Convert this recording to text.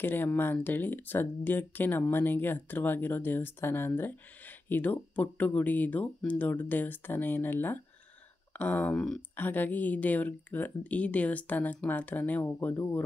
ಅಮ್ಮ ಅಂತೇಳಿ ಸದ್ಯಕ್ಕೆ ನಮ್ಮನೆಗೆ ಹತ್ರವಾಗಿರೋ ದೇವಸ್ಥಾನ ಅಂದರೆ ಇದು ಪುಟ್ಟು ಗುಡಿ. ಇದು ದೊಡ್ಡ ದೇವಸ್ಥಾನ ಏನಲ್ಲ. ಹಾಗಾಗಿ ಈ ದೇವಸ್ಥಾನಕ್ಕೆ ಮಾತ್ರನೇ ಹೋಗೋದು.